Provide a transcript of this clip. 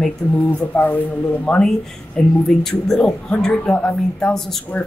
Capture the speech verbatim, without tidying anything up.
Make the move of borrowing a little money and moving to a little hundred, I mean, thousand square.